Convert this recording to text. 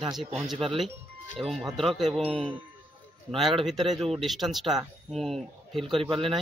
ଆସି ପହଞ୍ଚି ପାରିଲି ଏବଂ ଭଦ୍ରକ ଏବଂ ନୟାଗଡ଼ ଭିତରେ ଯେଉଁ ଡିଷ୍ଟାନ୍ସଟା ମୁଁ ଫିଲ୍ କରିପାରିଲି ନାହିଁ।